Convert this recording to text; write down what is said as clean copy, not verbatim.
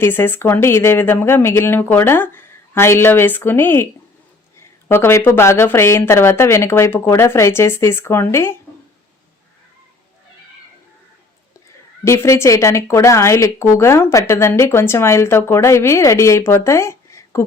తీసేసుకోండి. ఇదే విధంగా మిగిలినవి కూడా ఆయిల్లో వేసుకుని ఒకవైపు బాగా ఫ్రై అయిన తర్వాత వెనుక వైపు కూడా ఫ్రై చేసి తీసుకోండి. డీప్ ఫ్రై చేయడానికి కూడా ఆయిల్ ఎక్కువగా పట్టదండి, కొంచెం ఆయిల్తో కూడా ఇవి రెడీ అయిపోతాయి.